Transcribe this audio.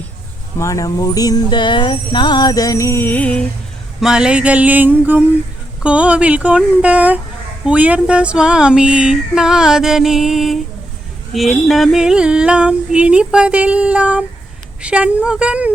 மனமுடிந்த நாதனே, மலைகள் எங்கும் கோவில் கொண்ட உயர்ந்த சுவாமி நாதனே, எண்ணமெல்லாம் இனிப்பதெல்லாம் ஷண்முகன்.